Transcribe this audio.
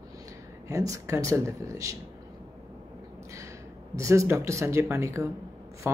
Hence, consult the physician. This is Dr. Sanjay Panicker,